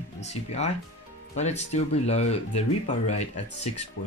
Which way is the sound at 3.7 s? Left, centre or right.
Left.